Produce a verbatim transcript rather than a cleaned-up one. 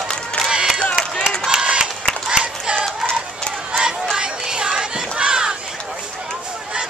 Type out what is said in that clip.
Blue, white, let's go. Let's fight, we are the Comets.